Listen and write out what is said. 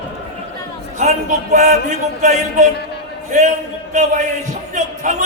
한국과 미국과 일본 대형 국가와의 협력 강화.